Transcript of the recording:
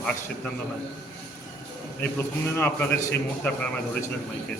আর সিদ্ধান্ত নয়। এই প্রথম দিনও আপনাদের সেই মুহূর্তে আপনারা আমায় ধরেছিলেন মাইকে।